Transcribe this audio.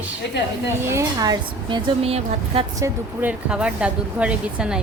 মেয়ে আর মেজো মেয়ে ভাত খাচ্ছে, দুপুরের খাবার দাদুর ঘরে বিছানায়।